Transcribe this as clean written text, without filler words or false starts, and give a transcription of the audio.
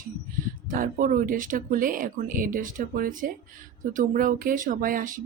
তারপর ওই ড্রেসটা খুলে এখন এই ড্রেসটা পরেছে। তো তোমরা ওকে সবাই আশীর্বাদ।